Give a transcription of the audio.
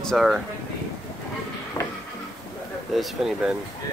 There's Finny Bin.